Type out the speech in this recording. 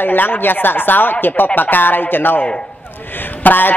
លំយសសោជាបុព្វការីចណោប្រែ។